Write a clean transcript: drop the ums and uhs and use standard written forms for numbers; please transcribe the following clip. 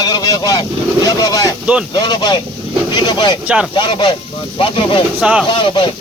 रुपये, 1 रुपये, 1 रुपये, दोन. 2 रुपये, 3 रुपये, चार. 4 रुपये, 5 रुपये, सहा. 6 रुपये.